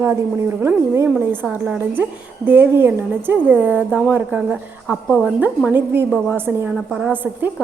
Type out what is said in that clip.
முனிவர்களும் இமயமலை சாரில் அடைஞ்சு தேவியை நினச்சி தவம் இருக்காங்க. அப்போ வந்து மணித்வீப வாசனையான பராசக்தி.